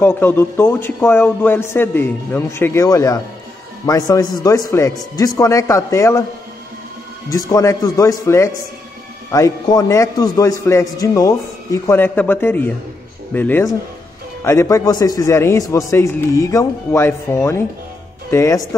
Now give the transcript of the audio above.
Qual que é o do touch e qual é o do LCD. Eu não cheguei a olhar. Mas são esses dois flex. Desconecta a tela, desconecta os dois flex, aí conecta os dois flex de novo e conecta a bateria. Beleza? Aí depois que vocês fizerem isso, vocês ligam o iPhone, testa.